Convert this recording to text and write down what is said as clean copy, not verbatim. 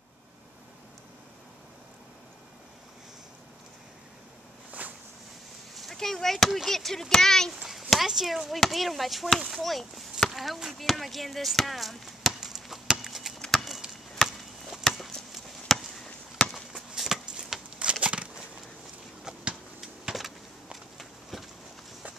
I can't wait till we get to the game. Last year we beat them by 20 points. I hope we beat them again this time.